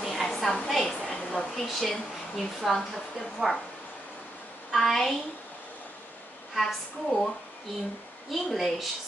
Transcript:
At some place and location in front of the verb. I have school in English.